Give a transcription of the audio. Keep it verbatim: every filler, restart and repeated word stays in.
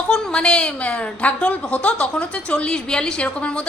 মানে ঢাকঢোল হতো তখন হচ্ছে চল্লিশ বিয়াল্লিশ এরকমের মধ্যে।